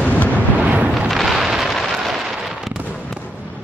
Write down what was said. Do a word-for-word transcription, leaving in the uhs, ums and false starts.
(no speech)